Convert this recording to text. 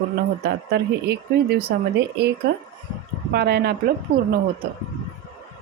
पूर्ण होतात. तर हे 21 दिवसामध्ये एक पारायण आपलं पूर्ण होतं.